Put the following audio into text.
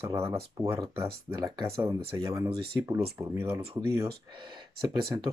Cerradas las puertas de la casa donde se hallaban los discípulos por miedo a los judíos, se presentó.